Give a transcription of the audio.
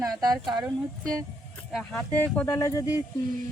না, তার কারণ হচ্ছে হাতে কোদালে যদি